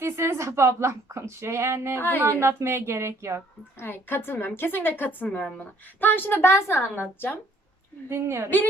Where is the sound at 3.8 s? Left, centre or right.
Left.